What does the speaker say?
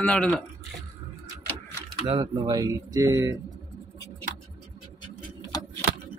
അവിടെ ഇതാ നിൽക്കുന്നു വൈറ്റ്.